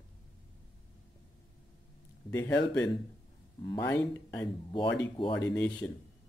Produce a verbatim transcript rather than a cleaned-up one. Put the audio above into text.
They help in mind and body coordination.